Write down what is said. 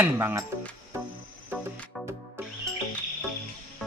Banget.